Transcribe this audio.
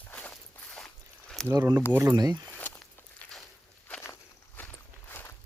ఇందులో 2 బోర్లు ఉన్నాయి.